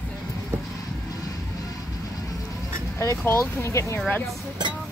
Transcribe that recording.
Are they cold? Can you get me your reds?